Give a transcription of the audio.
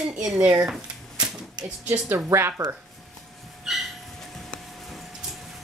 In there. It's just the wrapper.